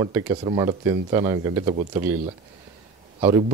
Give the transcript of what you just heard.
ಮಟ್ಟಕ್ಕೆ ಹೆಸರು ಮಾಡುತ್ತೆ ಅಂತ ನನಗೆ ಖಂಡಿತ ಗೊತ್ತಿರಲಿಲ್ಲ. ಅವರಿಬ್ಬರು.